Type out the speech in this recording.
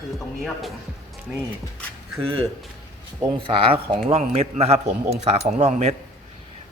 คือตรงนี้ครับผมนี่คือ องศาของร่องเม็ดนะครับผมองศาของร่องเม็ด